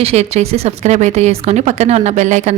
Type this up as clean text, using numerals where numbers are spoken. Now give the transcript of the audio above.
Share చేసి subscribe అయితే చేసుకొని పక్కనే ఉన్న బెల్ ఐకాన్.